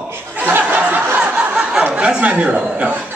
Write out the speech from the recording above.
No, that's not hero. No.